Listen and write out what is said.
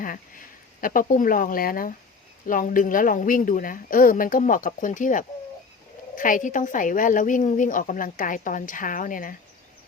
แล้วป้าปุ้มลองแล้วนะ ลองดึงแล้วลองวิ่งดูนะ เออ มันก็เหมาะกับคนที่แบบ ใครที่ต้องใส่แว่นแล้ววิ่งวิ่งออกกำลังกายตอนเช้าเนี่ยนะ